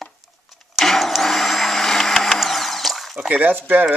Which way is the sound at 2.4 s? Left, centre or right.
Centre.